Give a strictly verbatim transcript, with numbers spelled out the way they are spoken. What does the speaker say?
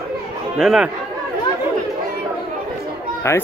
Nena. Ahí.